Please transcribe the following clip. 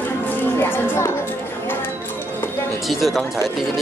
你记得刚才第一。